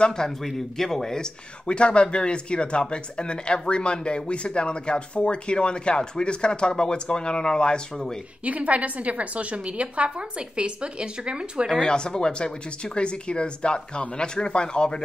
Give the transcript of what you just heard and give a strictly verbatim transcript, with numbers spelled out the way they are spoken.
Sometimes we do giveaways. We talk about various keto topics, and then every Monday we sit down on the couch for Keto on the Couch. We just kind of talk about what's going on in our lives for the week. You can find us on different social media platforms like Facebook, Instagram, and Twitter. And we also have a website, which is two crazy ketos dot com. And that's where you're going to find all of our